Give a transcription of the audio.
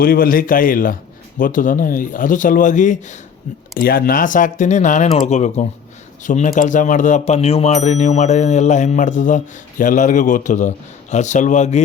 ಕುರಿ ಬಲ್ಲಿ ಕಾಯಿ ಇಲ್ಲ, ಗೊತ್ತದನ? ಅದು ಸಲುವಾಗಿ ನಾ ಸಾಕ್ತೀನಿ, ನಾನೇ ನೋಡ್ಕೋಬೇಕು. ಸುಮ್ಮನೆ ಕೆಲಸ ಮಾಡ್ದಪ್ಪ, ನೀವು ಮಾಡಿರಿ ನೀವು ಮಾಡಿರಿ ಎಲ್ಲ ಹೆಂಗೆ ಮಾಡ್ತದೆ ಎಲ್ಲರಿಗೂ ಗೊತ್ತದ. ಅದು ಸಲುವಾಗಿ.